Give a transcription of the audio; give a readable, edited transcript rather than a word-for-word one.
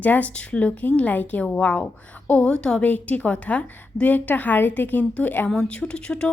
Just looking like a wow. ও তবে একটি কথা, দু একটা হাঁড়িতে কিন্তু এমন ছোট ছোট।